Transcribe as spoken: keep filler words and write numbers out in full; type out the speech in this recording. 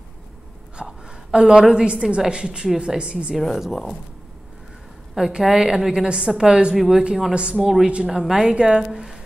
A lot of these things are actually true if they C zero as well. Okay, and we're going to suppose we're working on a small region omega.